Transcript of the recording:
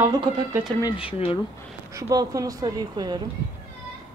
Yavru köpek getirmeyi düşünüyorum. Şu balkona sarıyı koyarım.